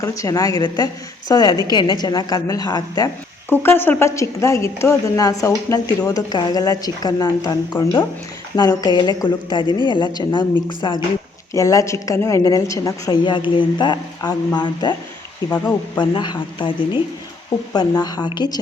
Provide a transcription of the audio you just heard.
ಚೆನ್ನಾಗಿರುತ್ತೆ. ಸೊ ಅದಕ್ಕೆ ಎಣ್ಣೆ ಚೆನ್ನಾಗಿ ಕಾದ್ಮೇಲೆ ಹಾಕಿದೆ. ಕುಕ್ಕರ್ ಸ್ವಲ್ಪ ಚಿಕ್ಕದಾಗಿತ್ತು, ಅದನ್ನು ಸೌಟ್ನಲ್ಲಿ ತಿರುவோದಕ್ಕಾಗಲ್ಲ ಚಿಕನ್ನ ಅಂತ ಅಂದ್ಕೊಂಡು ನಾನು ಕೈಯಲ್ಲೇ ಕುಲುಕ್ತಾ ಇದ್ದೀನಿ. ಎಲ್ಲ ಚೆನ್ನಾಗಿ ಮಿಕ್ಸ್ ಆಗಲಿ, ಎಲ್ಲ ಚಿಕನ್ನು ಎಣ್ಣೆಯಲ್ಲಿ ಚೆನ್ನಾಗಿ ಫ್ರೈ ಆಗಲಿ ಅಂತ ಆಗ ಮಾಡಿದೆ. ಇವಾಗ ಉಪ್ಪನ್ನು ಹಾಕ್ತಾಯಿದ್ದೀನಿ. ಉಪ್ಪನ್ನು ಹಾಕಿ.